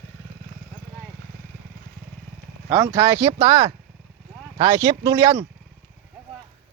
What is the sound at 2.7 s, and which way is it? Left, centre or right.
Speech, centre.